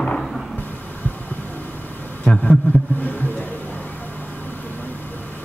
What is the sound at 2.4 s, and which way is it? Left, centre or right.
Vehicle, left.